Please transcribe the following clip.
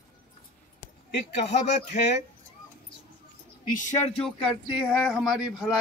एक कहावत है, ईश्वर जो करते हैं हमारी भलाई।